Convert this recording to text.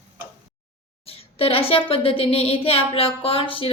तर अशा पद्धतीने इथे आपला कॉर्न सिरप.